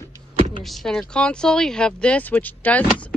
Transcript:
In your center console, you have this, which does